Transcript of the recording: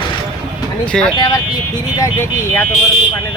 মানে সাথে আবার কি ফ্রি দেয় দেখি, এত বড় দোকানে।